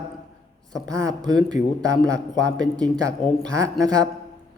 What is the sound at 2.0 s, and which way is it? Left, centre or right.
Speech, centre.